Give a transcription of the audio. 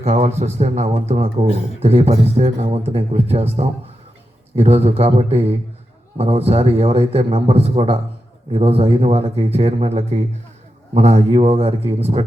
కావాల్సి వస్తే నా వంతు నాకు తెలియపరిస్తే నా వంతు నేను కృషి చేస్తాం ఈరోజు. కాబట్టి మరోసారి ఎవరైతే మెంబర్స్ కూడా ఈరోజు అయిన వాళ్ళకి, చైర్మన్లకి, మన ఈఓ గారికి, ఇన్స్పెక్టర్.